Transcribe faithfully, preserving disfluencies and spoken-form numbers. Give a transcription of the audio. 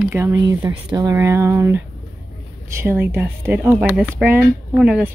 Gummies are still around. Chili dusted. Oh, by this brand. I wonder if this